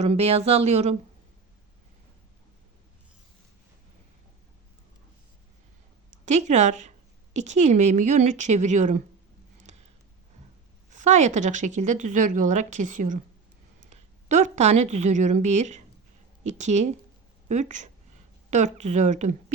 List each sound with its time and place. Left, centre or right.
0.0 s speech: centre
6.2 s speech: centre
10.9 s speech: centre
13.9 s a sound: centre
14.9 s speech: centre
18.9 s speech: centre